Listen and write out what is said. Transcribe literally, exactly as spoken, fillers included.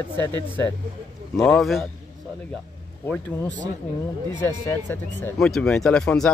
sete oito sete. nove. Só ligar. oito um cinco um, um sete sete sete. Muito bem, telefones.